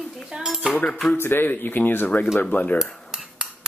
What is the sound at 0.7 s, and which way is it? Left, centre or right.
Speech, left.